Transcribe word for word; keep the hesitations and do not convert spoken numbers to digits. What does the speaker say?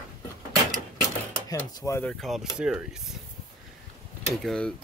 Hence why they're called a series. Because